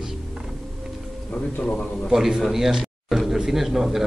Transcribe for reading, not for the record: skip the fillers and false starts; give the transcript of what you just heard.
Polifonías. Los delfines no, de la